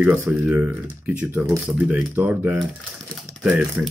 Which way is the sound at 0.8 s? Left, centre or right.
Right.